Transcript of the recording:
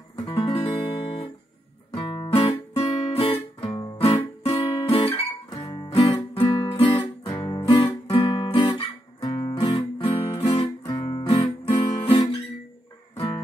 (no speech)